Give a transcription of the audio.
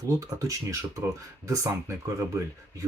Флот, а точніше про десантний корабель.